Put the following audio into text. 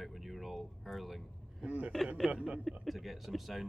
When you were all hurling to get some sound.